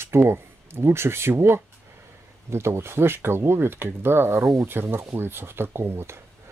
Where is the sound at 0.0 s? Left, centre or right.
Right.